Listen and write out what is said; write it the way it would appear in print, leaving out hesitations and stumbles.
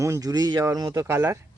মন জুড়িয়ে যাওয়ার মতো কালার।